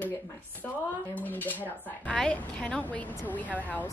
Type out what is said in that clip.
Go get my saw and we need to head outside. I cannot wait until we have a house.